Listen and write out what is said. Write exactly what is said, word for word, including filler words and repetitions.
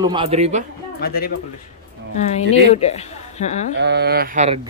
Madriba? Madriba kulish. Nah, ini Jadi, udah. Uh, harga.